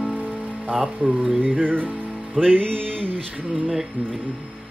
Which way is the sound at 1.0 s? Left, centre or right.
Right.